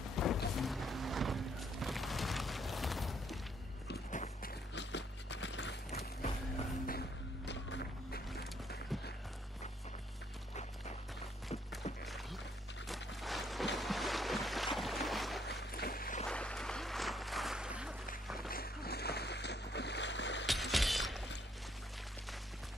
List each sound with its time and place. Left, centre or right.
0.1 s music: centre
3.9 s walk: left
4.7 s music: left
6.9 s music: left
12.0 s music: centre
13.2 s a sound: centre
13.7 s boat: centre
14.8 s music: centre
15.4 s boat: left
16.3 s a sound: centre
18.5 s a sound: left
20.7 s shatter: centre